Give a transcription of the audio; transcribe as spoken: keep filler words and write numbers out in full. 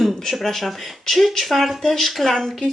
Przepraszam, trzy czwarte szklanki.